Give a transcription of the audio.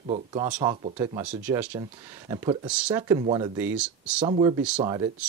Well, Goshawk will take my suggestion and put a second one of these somewhere beside it.